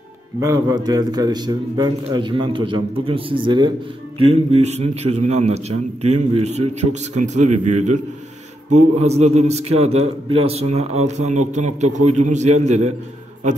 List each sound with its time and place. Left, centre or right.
0.4 s a man's voice: centre